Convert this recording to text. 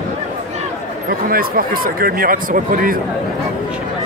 Donc on a espoir que le miracle se reproduise.